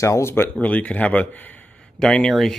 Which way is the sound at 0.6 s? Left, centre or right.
Left.